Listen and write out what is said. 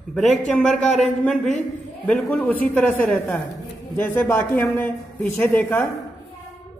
Break chamber का arrangement भी बिल्कुल उसी तरह से रहता है जैसे बाकी हमने पीछे देखा।